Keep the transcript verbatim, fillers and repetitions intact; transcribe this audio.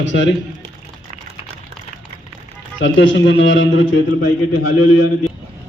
ఒకసారి సంతోషంగా ఉన్న వారందరూ చేతులు పైకెట్టి హల్లెలూయా అని.